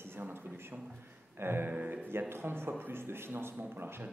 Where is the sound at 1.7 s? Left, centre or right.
Right.